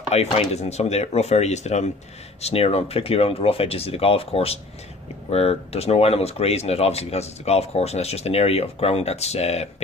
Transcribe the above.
I find is in some of the rough areas that I'm snaring on, particularly around the rough edges of the golf course, where there's no animals grazing it, obviously because it's a golf course and it's just an area of ground that's